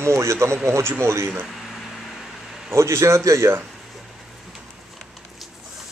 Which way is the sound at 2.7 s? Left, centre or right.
Right.